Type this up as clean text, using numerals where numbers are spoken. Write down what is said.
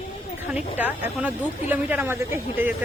খানিকটা এখনো 2 কিলোমিটার আমাদেরকে হেঁটে যেতে।